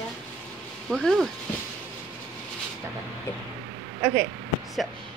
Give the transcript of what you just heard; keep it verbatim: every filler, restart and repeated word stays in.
Woohoo! Okay, so.